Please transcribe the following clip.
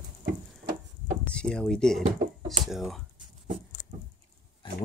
See how we did. So I